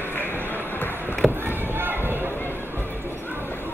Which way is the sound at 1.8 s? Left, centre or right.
Right.